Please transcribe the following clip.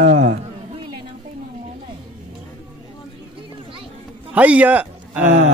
Haiya.